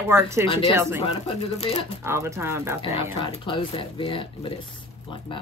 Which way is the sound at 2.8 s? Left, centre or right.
Centre.